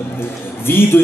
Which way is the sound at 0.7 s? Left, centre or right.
Left.